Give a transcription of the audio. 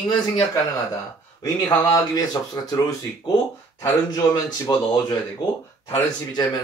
은 생략 가능하다. 의미 강화하기 위해서 접속사 들어올 수 있고 다른 주어면 집어 넣어줘야 되고 다른 12자면.